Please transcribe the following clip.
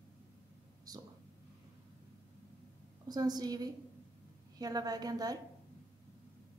Så. Och sen syr vi hela vägen där.